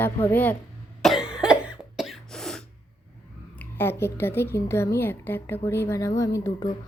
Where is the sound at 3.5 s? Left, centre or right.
Centre.